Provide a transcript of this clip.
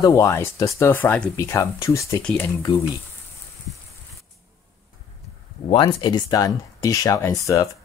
Otherwise, the stir fry will become too sticky and gooey. Once it is done, dish out and serve.